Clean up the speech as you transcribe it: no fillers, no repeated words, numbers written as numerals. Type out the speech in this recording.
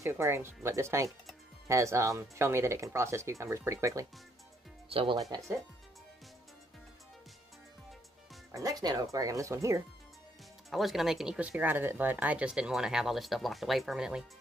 Two aquariums, but this tank has shown me that it can process cucumbers pretty quickly. So we'll let that sit. Our next nano aquarium, this one here, I was going to make an ecosphere out of it, but I just didn't want to have all this stuff locked away permanently.